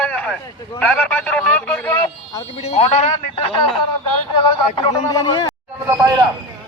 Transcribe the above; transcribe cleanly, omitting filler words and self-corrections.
Driver ভাইদের অনুরোধ করব, ওনারা নির্দিষ্ট স্থানে গাড়ি দিয়ে যাত্রী ওঠানামা। বাইরা।